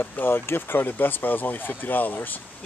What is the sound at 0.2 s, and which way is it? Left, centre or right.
Speech, left.